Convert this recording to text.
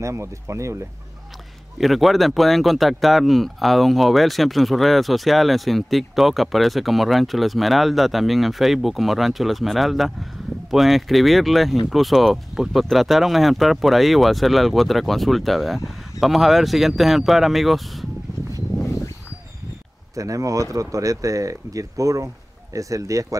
Tenemos disponible. Y recuerden, pueden contactar a don Jovel siempre en sus redes sociales, en TikTok aparece como Rancho La Esmeralda, también en Facebook como Rancho La Esmeralda. Pueden escribirles, incluso pues tratar un ejemplar por ahí o hacerle alguna otra consulta, ¿verdad? Vamos a ver el siguiente ejemplar, amigos. Tenemos otro torete Gyr puro, es el 10.